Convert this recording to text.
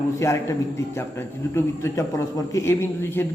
বসিয়ে আরেকটা বৃত্তের চাপ টানছি, দুটো বৃত্তচাপ পরস্পরকে এ বিন্দুতে ছেদ।